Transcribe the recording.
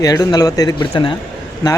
2:45ಕ್ಕೆ ಬಿಡ್ತಾನೆ.